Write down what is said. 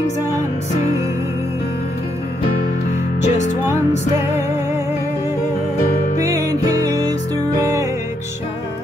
Unseen. Just one step in His direction.